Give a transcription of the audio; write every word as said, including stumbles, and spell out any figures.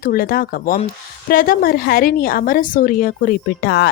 உள்ளதாகவும் பிரதமர் ஹரிணி அமரசூரிய குறிப்பிட்டார்.